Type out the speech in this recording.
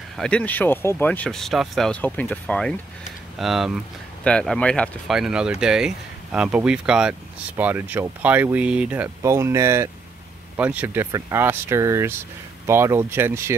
I didn't show a whole bunch of stuff that I was hoping to find that I might have to find another day. But we've got spotted Joe pyeweed, bone net, bunch of different asters, bottle gentian.